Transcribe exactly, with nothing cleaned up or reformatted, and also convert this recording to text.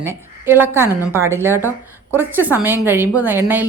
ഇളക്കാനൊന്നും പാടില്ല കേട്ടോ. കുറച്ച് സമയം കഴിയുമ്പോൾ എണ്ണയിൽ.